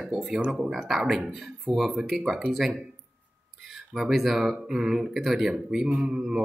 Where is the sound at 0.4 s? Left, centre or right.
Centre.